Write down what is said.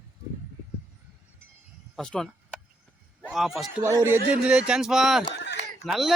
First one, first ball ஒரு edge இருந்தது. Chance for நல்ல.